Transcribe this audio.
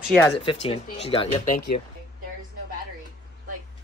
She has it, 15. 15. She got it. Yep, thank you. There's no battery. Like.